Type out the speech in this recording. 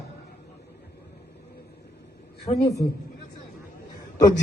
শুনেছি। তো।